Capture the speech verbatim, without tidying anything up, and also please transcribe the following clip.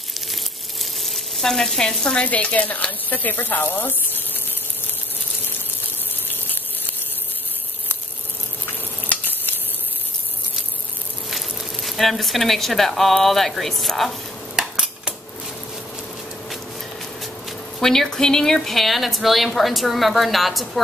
So I'm gonna transfer my bacon onto the paper towels. And I'm just gonna make sure that all that grease is off. When you're cleaning your pan, it's really important to remember not to pour